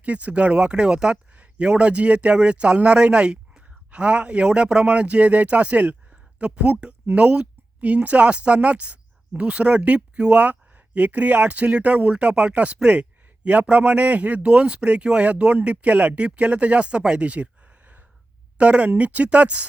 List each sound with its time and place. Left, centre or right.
0.0 s a man's voice: right